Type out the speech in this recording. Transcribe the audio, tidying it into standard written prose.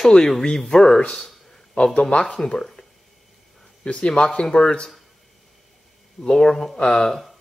Actually reverse of the Mockingbird. You see Mockingbird's lower